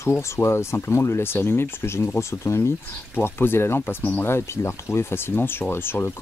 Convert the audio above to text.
Soit simplement de le laisser allumer puisque j'ai une grosse autonomie, pouvoir poser la lampe à ce moment-là et puis de la retrouver facilement sur le camp.